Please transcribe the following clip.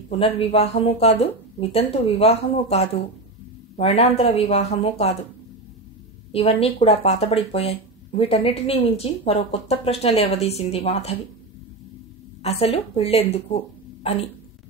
పునర్వివాహము కాదు, వితంతు వివాహము కాదు, వర్ణాంతర వివాహము కాదు. ఇవన్నీ కూడా పాతబడిపోయాయి. వీటన్నిటినీ మించి మరో కొత్త ప్రశ్న లేవదీసింది మాధవి. అసలు పెళ్ళెందుకు అని.